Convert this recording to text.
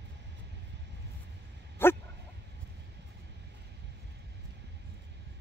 (no speech)